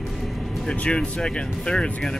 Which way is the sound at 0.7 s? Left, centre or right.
Centre.